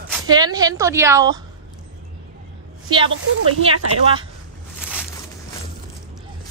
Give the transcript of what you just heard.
เห็นตัวเดียว เสียบักคุ้งไปเฮียใส่วะ